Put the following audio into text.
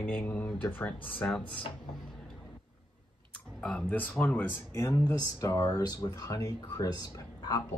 Different scents. This one was In the Stars with Honeycrisp Apple.